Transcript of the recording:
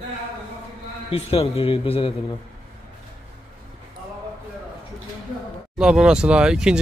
100 kilometr yuradi bir zaryadi bilan. Obunachilar, ikkinchi.